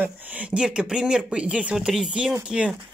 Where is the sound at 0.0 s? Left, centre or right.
Right.